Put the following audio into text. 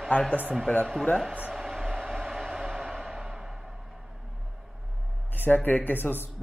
Altas temperaturas. Quisiera creer que esos